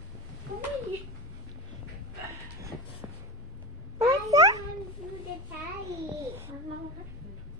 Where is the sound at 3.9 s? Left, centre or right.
Centre.